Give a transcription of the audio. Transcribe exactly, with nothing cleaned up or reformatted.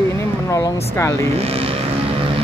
Ini menolong sekali.